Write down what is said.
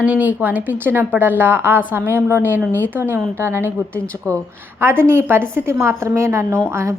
అని నీకు అనిపించినప్పుడల్లా ఆ సమయంలో నేను నీతోనే ఉంటానని గుర్తుంచుకో. అది నీ పరిస్థితి మాత్రమే నన్ను.